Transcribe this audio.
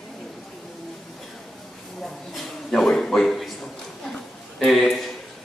Ya voy, listo.